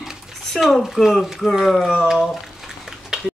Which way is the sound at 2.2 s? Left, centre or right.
Centre.